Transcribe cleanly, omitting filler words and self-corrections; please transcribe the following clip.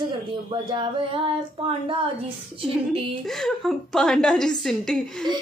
कर दिए बजावे आए पांडा जी सिंटी। पांडा जी सिंटी।